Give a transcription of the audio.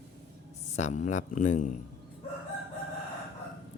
สำหรับหนึ่ง